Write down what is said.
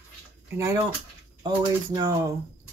And I don't always know.